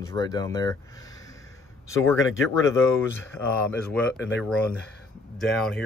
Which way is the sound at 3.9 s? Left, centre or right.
Centre.